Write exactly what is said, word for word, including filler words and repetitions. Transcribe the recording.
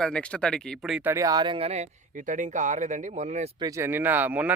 Next తడికి. ఇప్పుడు ఈ తడి ఆరంగానే, ఈ తడి ఇంకా ఆరలేదండి. మొన్ననే స్ప్రే చే నిన్న మొన్న.